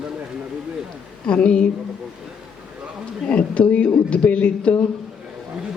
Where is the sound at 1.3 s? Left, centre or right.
Left.